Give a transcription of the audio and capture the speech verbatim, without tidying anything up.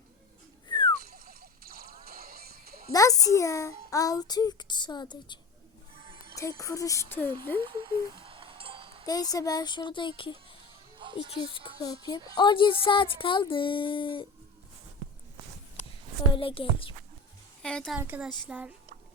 Nasıl ya? Altı yüktü sadece. Tek vuruşta ölür mü? Neyse, ben şurada iki, iki yüz kupa yapayım. on yedi saat kaldı. Öyle geleyim. Evet arkadaşlar.